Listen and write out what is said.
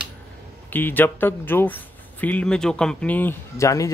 कि जब तक जो फील्ड में जो कंपनी जानी।